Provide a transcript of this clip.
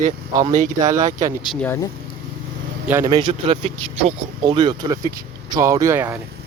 Almaya giderlerken için yani mevcut trafik çok oluyor. Trafik çoğalıyor yani.